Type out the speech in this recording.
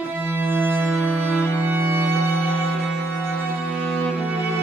(no speech)